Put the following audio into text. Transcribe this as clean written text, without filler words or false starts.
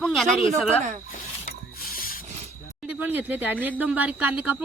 घेणार आहे सगळं. कांदे पण घेतले ते आणि एकदम बारीक कांदे कापून.